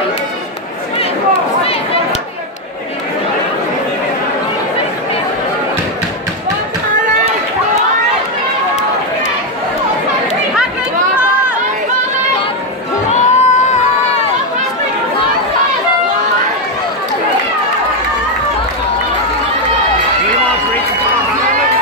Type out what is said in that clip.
Clemont's reaching for